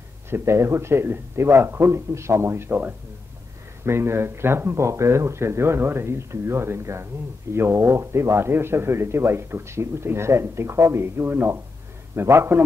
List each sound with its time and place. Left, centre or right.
0.3 s a man's voice: right